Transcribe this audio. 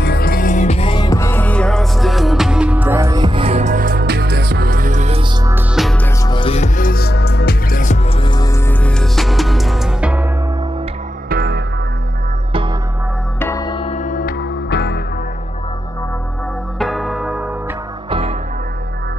Me, baby, I'll still be right here. If that's what it is, if that's what it is, if that's what it is.